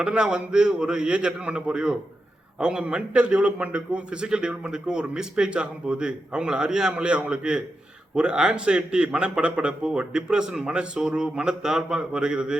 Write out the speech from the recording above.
சடனாக வந்து ஒரு ஏஜ் அட்டன் பண்ண போறியோ, அவங்க மென்டல் டெவலப்மெண்ட்டுக்கும் ஃபிசிக்கல் டெவலப்மெண்ட்டுக்கும் ஒரு மிஸ்மேட்ச் ஆகும்போது அவங்கள அறியாமலே அவங்களுக்கு ஒரு ஆன்சைட்டி, மனப்படப்படப்பு, ஒரு டிப்ரெஷன், மனச்சோர்வு, மனத்தாழ்வு வருகிறது.